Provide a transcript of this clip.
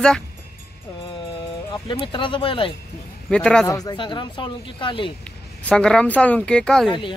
जा. आपल्या मित्राचा बैल आहे. मित्राचा. संग्राम साळुंकी काले. संग्राम साळुंके काळे. काले.